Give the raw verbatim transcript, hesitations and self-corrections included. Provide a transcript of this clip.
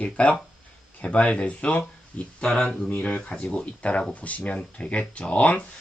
일까요? 개발될 수 있다란 의미를 가지고 있다라고 보시면 되겠죠.